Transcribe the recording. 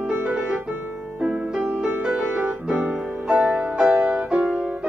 (no speech)